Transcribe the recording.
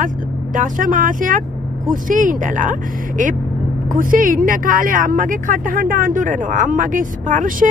දස මාසයක් කුසේ ඉඳලා ඒ කුසේ ඉන්න කාලේ අම්මගේ කටහඬ අඳුරනවා. අම්මගේ ස්පර්ශය.